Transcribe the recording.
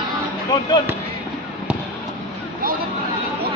Don, Don.